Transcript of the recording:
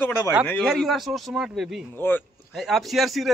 तो बड़ा भाई ना। यार, you are so smart baby. आप सीआरसी।